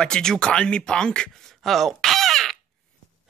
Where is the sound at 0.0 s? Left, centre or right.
Centre.